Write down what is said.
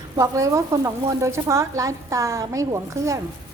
บอกเลยว่าคนหนองมนโดยเฉพาะร้านตาไม่หวงเครื่อง